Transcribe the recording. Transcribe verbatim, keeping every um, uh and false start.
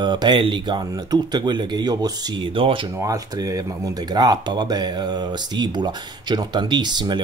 Pelikan, tutte quelle che io possiedo, ce ne ho altre, Montegrappa, vabbè, eh, Stipula, ce ne ho tantissime, le